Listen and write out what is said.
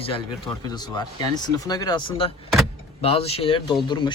Güzel bir torpidosu var. Yani sınıfına göre aslında bazı şeyleri doldurmuş.